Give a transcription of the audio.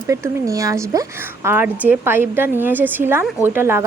তুমি নিয়ে আসবে। আর যে পাইপটা নিয়ে এসেছিলাম ওইটা লাগা।